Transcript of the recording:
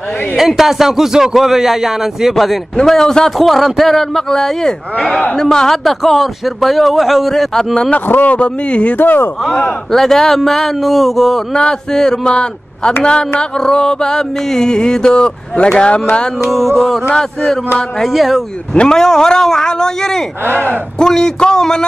Intaasaan ku soo koobaya, ayaanan sii badin. Nimayow, saad ku warranteenaan maqlaaye, nimaa hadda ka hor shirbayoo wuxuu yidhi: adna naqrooba miihido lagama nuugo naasirmaan, adna naqrooba miihido lagama nuugo naasirmaan, hayahow yidhi. Nimayo, horaan waxaa loo yidhi 1001.